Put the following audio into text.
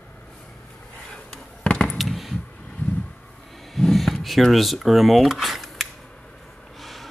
Here is remote.